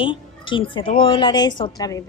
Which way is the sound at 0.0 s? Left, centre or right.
Centre.